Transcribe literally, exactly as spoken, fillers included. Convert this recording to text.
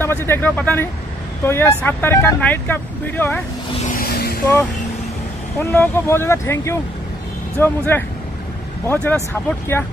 बजे देख रहे हो पता नहीं। तो ये सात तारीख का नाइट का वीडियो है। तो उन लोगों को बहुत ज़्यादा thank you जो मुझे बहुत ज़्यादा सपोर्ट किया।